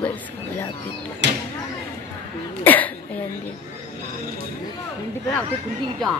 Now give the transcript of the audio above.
Guys, malapit. Ayan din. ரெண்டு பேரும் அப்படியே குந்திக்கிட்டோம்.